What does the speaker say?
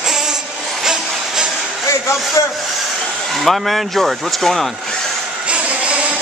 Hey, Gumster. My man George, what's going on?